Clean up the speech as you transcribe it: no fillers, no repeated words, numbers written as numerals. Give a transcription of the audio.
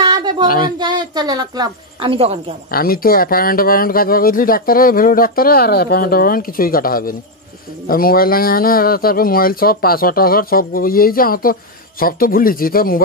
আমি দোকান। আমি তো অ্যাপয়েন্টমেন্ট কাটবা করেছিলি ডাক্তারে, ভেলো ডাক্তারে, আর অ্যাপয়েন্টমেন্ট কিছুই কাটা হবে না। মোবাইল নাই আনে, তারপর মোবাইল সব পাসওয়ার্ড টাসওয়ার্ড সব ইয়ে হয়েছে। আমার তো সব তো ভুলেছি তো মোবাইল।